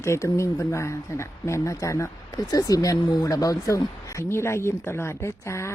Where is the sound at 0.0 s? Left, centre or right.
Left.